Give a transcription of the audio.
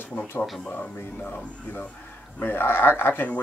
That's what I'm talking about. I mean, you know, man, I can't wait.